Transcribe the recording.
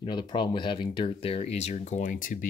You know, the problem with having dirt there is you're going to be